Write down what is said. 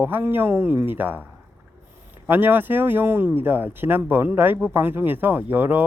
황영웅입니다. 안녕하세요, 영웅입니다. 지난번 라이브 방송에서 여러